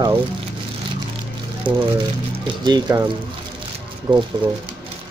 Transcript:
For SJCAM GoPro.